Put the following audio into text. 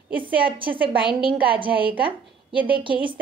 इससे अच्छे से बाइंडिंग आ जाएगा। ये देखिए, इस